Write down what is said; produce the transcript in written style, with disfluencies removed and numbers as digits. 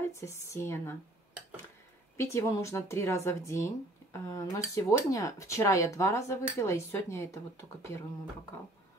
Сена. Пить его нужно 3 раза в день. Но сегодня, вчера я 2 раза выпила, и сегодня это вот только первый мой бокал.